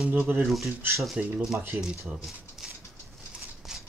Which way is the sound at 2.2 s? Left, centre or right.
Centre.